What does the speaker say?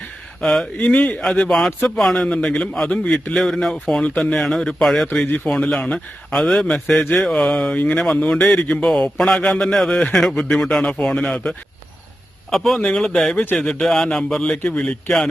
ഇനി അത് വാട്സപ്പ് ആണെന്നുണ്ടെങ്കിലും അതും വീട്ടിലെ ഒരു ഫോണിൽ തന്നെയാണ്, ഒരു പഴയ 3G ഫോണിലാണ്. അത് മെസ്സേജ് ഇങ്ങനെ വന്നുകൊണ്ടേയിരിക്കുമ്പോൾ ഓപ്പൺ ആക്കാൻ തന്നെ അത് ബുദ്ധിമുട്ടാണ് ആ ഫോണിനകത്ത്. അപ്പോൾ നിങ്ങൾ ദയവ് ചെയ്തിട്ട് ആ നമ്പറിലേക്ക് വിളിക്കാനും.